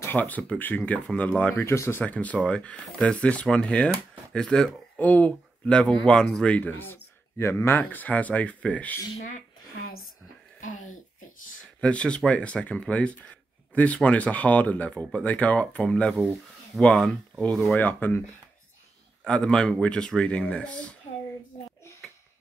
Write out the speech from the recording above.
Types of books you can get from the library. Just a second, sorry. There's this one here. They're all level 1 readers. Yeah, Max has a fish. Max has a fish. Let's just wait a second, please. This one is a harder level, but they go up from level 1 all the way up, and at the moment we're just reading this.